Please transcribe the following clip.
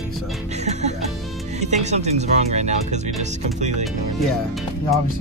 So, yeah. You think something's wrong right now because we just completely ignored it. Yeah, he obviously.